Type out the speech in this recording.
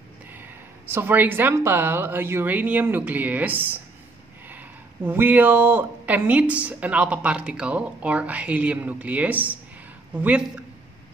So for example, a uranium nucleus will emit an alpha particle or a helium nucleus with